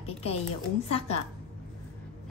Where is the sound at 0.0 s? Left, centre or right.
Centre.